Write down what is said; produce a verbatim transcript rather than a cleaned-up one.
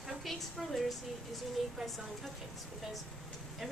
Cupcakes for Literacy is unique by selling cupcakes because